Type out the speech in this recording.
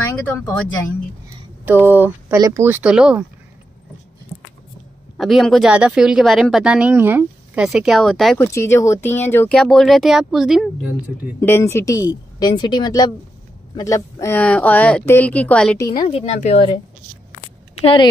आएंगे तो हम पहुंच जाएंगे, तो पहले पूछ तो लो। अभी हमको ज़्यादा फ्यूल के बारे में पता नहीं है कैसे क्या होता है। कुछ चीज़ें होती हैं जो, क्या बोल रहे थे आप उस दिन? डेंसिटी। डेंसिटी मतलब और तेल की क्वालिटी ना, कितना प्योर है। क्या रेट?